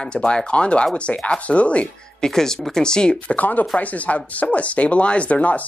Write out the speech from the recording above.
To buy a condo? I would say absolutely, because we can see the condo prices have somewhat stabilized. They're not